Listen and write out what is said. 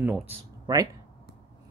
Notes, right?